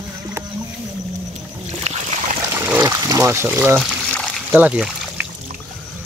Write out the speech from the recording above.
ও মাশাআল্লাহ, তেলাপিয়া।